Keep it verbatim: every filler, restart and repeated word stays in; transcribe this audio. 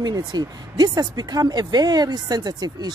Community. This has become a very sensitive issue.